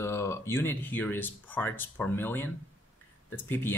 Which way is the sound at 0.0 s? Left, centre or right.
Centre.